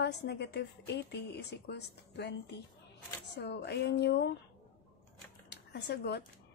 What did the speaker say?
Plus negative 80 is equals to 20. So, ayan yung sagot.